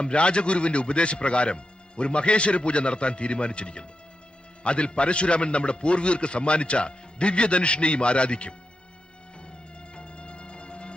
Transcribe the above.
രാജഗുരുവിന്റെ ഉപദേശപ്രകാരം ഒരു മഹേശ്വര പൂജ നടത്താൻ തീരുമാനിച്ചിരിക്കുന്നു. അതിൽ പരശുരാമൻ നമ്മുടെ പൂർവികർക്ക് സമ്മാനിച്ച ദിവ്യധനുഷിനെയും ആരാധിക്കും.